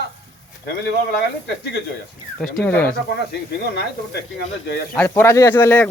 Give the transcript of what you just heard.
Family ভাবে লাগালে testing এ জয় আছে। Testing এ জয় আছে। কোনো সিংহ নাই, তবে টেস্টিং আমাদের জয় আছে। আচ্ছা, পরাজয় আছে তাহলে।